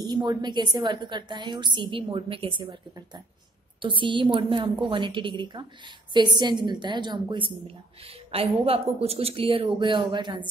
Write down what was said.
Mode में कैसे work करता है और CB mode में कैसे वर्क करता है। तो CE mode में हमको 180 डिग्री का फेज चेंज मिलता है जो हमको इसमें मिला। I hope आपको कुछ कुछ क्लियर हो गया होगा।